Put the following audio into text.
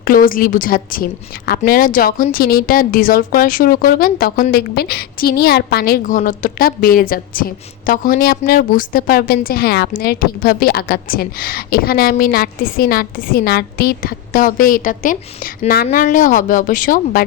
Closely বুঝাচ্ছি। আপনারা যখন চিনিটা ডিজলভ করা শুরু করবেন তখন দেখবেন চিনি আর পানির ঘনত্বটা বেড়ে যাচ্ছে, তখনই আপনারা বুঝতে পারবেন যে হ্যাঁ, আপনারা ঠিকভাবেই আগাচ্ছেন। এখানে আমি নাড়তেছি নাড়তেছি, নাড়তেই থাকতে হবে, এটাতে না নাড়লেও হবে অবশ্য, বাট।